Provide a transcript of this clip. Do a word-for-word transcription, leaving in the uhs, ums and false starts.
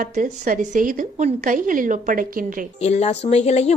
சரி செய்து உன் கைகளில் ஒப்படைக்கின்றேன். எல்லா சுமைகளையும்.